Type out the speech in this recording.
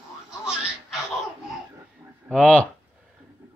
Oh.